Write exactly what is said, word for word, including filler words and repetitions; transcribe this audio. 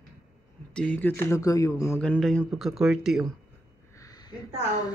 Tiga talaga yun. Maganda yung pagkakorte oh. Yung tao.